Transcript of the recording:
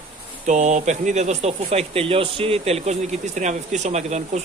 Το παιχνίδι εδώ στο Φούφα έχει τελειώσει. Τελικός νικητής θριαμβευτής ο Μακεδονικός.